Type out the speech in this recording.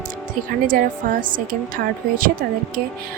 সেখানে যারা first, second, third হয়েছে তাদেরকে।